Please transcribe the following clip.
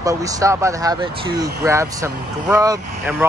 But we stopped by the Habit to grab some grub, and we're